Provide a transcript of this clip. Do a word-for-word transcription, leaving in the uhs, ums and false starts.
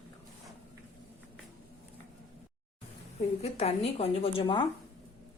இதுக்கு தண்ணி கொஞ்சம் கொஞ்சமாக.